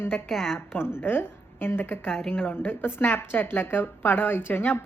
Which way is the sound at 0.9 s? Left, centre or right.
Left.